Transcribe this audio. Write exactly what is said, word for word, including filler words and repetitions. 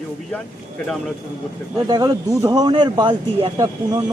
অভিযান সেটা আমরা শুরু করতে পারি। দেখা গেলো দু ধরনের বালতি, একটা পুনর্।